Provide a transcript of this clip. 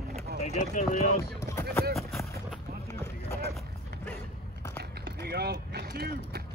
Hey, get there, Rios. There you go. 2.